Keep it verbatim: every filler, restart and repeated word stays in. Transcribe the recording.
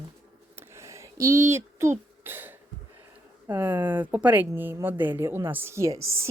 І тут е, в попередній моделі у нас є.